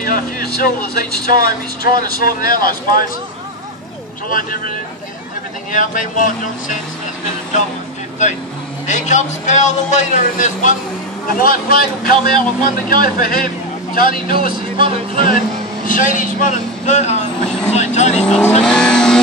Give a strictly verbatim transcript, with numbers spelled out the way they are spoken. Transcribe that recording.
A few cylinders each time. He's trying to sort it out, I suppose. Trying everything, everything out. Meanwhile, John Sanderson has a bit of trouble in fifteen. Here comes Powell, the leader, and there's one. The white flag will come out with one to go for him. Tony Lewis is running third. Shady's running third. Uh, I should say Tony's got second.